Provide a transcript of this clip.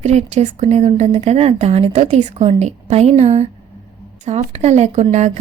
Great చేసుకునేది ఉంటుంది కదా, దానితో తీసుకోండి. పైన సాఫ్ట్గా లేకుండా.